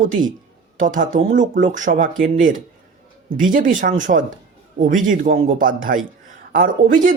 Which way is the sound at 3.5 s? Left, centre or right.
Right.